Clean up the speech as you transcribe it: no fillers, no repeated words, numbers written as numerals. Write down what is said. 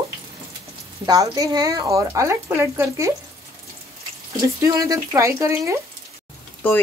डालते हैं और अलट पलट करके क्रिस्पी होने तक फ्राई करेंगे। तो।